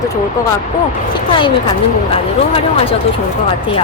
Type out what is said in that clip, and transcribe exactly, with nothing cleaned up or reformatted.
좋을 것 같고 티타임을 갖는 공간으로 활용하셔도 좋을 것 같아요.